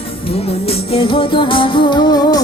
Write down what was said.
부모님께 효도하고.